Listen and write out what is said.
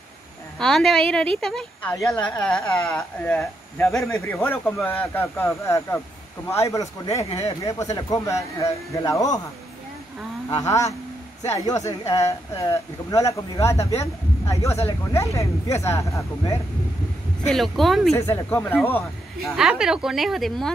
¿A dónde va a ir ahorita, ve? Allá a ver mi frijol, como hay los conejos, pues se le come de la hoja. Ah. Ajá. O sea, yo, como no la comida también, yo se le con él, empieza a comer. ¿Se lo come? Sí, se le come la hoja. Ajá. Ah, pero conejo de monte.